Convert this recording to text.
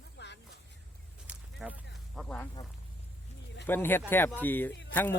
ครับผักหวานครับ เพิ่นเฮ็ดแทบที่ทั้ง